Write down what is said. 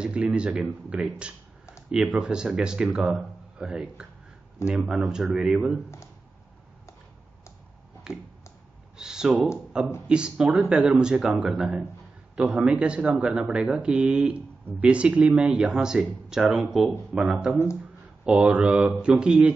Clean is again great. ये professor गैस्किन का है एक name unobserved variable. Okay, सो अब इस मॉडल पे अगर मुझे काम करना है तो हमें कैसे काम करना पड़ेगा कि बेसिकली मैं यहाँ से चारों को बनाता हूँ, और क्योंकि ये